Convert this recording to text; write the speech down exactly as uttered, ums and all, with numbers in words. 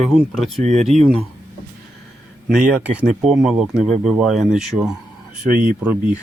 Двигун працює рівно, ніяких не помилок не вибиває нічого. Все, її пробіг.